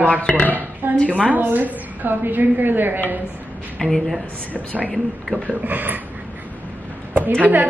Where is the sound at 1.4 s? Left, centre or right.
Right.